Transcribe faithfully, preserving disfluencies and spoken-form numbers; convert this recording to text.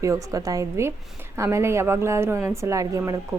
ಉಪಯೋಗಿಸ್ಕೊತಾ ಇದ್ವಿ. ಆಮೇಲೆ ಯಾವಾಗಲಾದರೂ ಒಂದೊಂದು ಸಲ ಅಡುಗೆ ಮಾಡೋದಕ್ಕೆ.